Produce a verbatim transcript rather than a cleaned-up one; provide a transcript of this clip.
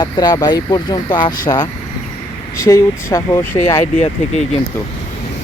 যাত্রা বা এই পর্যন্ত আসা, সেই উৎসাহ, সেই আইডিয়া থেকেই কিন্তু।